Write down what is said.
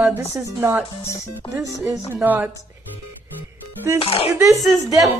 This is not. This is definitely.